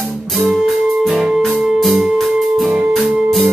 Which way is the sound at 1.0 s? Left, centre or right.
Centre.